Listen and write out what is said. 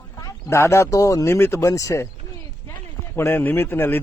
દાદા તો નિમિત્ત બનશે, પણ એ નિમિત્તને લીધે.